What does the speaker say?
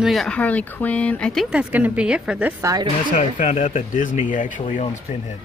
We got Harley Quinn. I think that's going to be it for this side. And that's how I found out that Disney actually owns Pinhead.